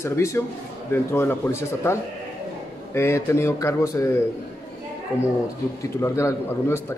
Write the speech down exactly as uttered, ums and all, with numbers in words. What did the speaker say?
Servicio dentro de la Policía Estatal. He tenido cargos eh, como titular de algunos.